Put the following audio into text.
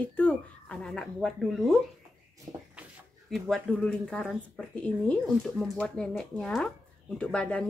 Itu anak-anak buat dulu, dibuat dulu lingkaran seperti ini untuk membuat neneknya, untuk badannya.